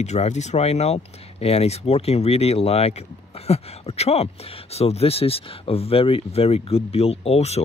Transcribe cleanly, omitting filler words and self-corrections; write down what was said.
Drive this right now, and it's working really like a charm. So this is a very, very good build also.